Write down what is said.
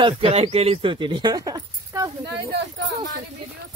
Subscribe के लिए सोच लिया। नहीं दोस्तों, हमारी वीडियो।